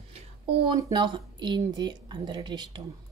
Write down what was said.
Und noch in die andere Richtung.